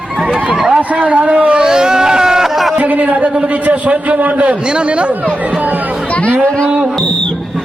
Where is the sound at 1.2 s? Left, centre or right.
Right.